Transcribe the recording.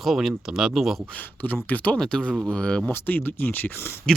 Там, на одну вагу. Тут же півтони, ти вже мости йдуть інші.